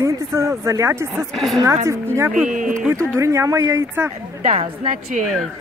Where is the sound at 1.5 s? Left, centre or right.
Right.